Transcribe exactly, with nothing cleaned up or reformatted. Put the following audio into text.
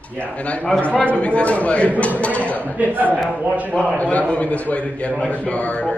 Yeah. And I'm I was trying to moving this way. And I'm watching I'm not moving this way to get another guard or.